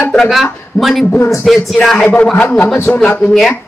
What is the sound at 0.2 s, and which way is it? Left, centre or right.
A woman's voice, centre.